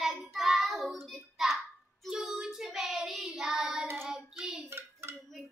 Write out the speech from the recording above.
लगता हूँ दिता, चूच मेरी लाल है की मिट्ठू।